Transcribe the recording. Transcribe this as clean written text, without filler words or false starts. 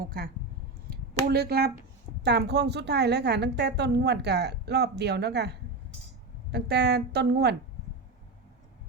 ค่ะ ปู่ลึกลับตามโค้งสุดท้ายเลยค่ะ ตั้งแต่ต้นงวดกะรอบเดียวเนาะค่ะ ตั้งแต่ต้นงวด